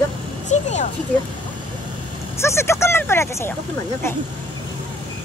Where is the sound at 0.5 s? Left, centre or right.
Left.